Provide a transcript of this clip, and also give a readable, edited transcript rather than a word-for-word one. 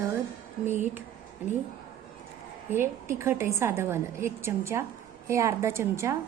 हळद, मीठ आणि हे तिखट आहे साधंवालं 1 चमचा, हे अर्धा चमचा.